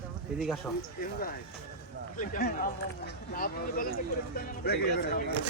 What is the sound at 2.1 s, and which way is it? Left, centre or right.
Speech, left.